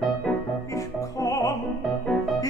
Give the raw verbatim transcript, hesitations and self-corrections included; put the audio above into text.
Ich komm,